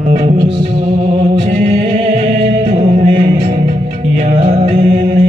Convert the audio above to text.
अब सोचे तुम्हें याद।